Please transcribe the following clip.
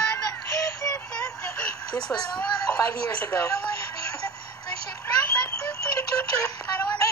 This was 5 years ago.